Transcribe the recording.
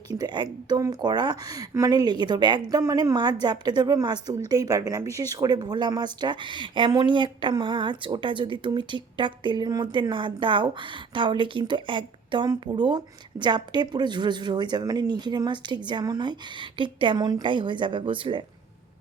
কিন্তু একদম কড়া মানে লেগে ধরবে, একদম মানে মাছ জাপটে ধরবে, মাছ তুলতেই পারবে না। বিশেষ করে ভোলা মাছটা এমনই একটা মাছ, ওটা যদি তুমি ঠিকঠাক তেলের মধ্যে না দাও তাহলে কিন্তু একদম পুরো জাপটে পুরো ঝুরো ঝুরো হয়ে যাবে, মানে নিহিরে মাছ ঠিক যেমন হয় ঠিক তেমনটাই হয়ে যাবে, বুঝলে।